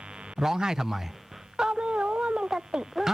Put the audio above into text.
ร้องไห้ทำไม ก็ไม่รู้ว่ามันจะติด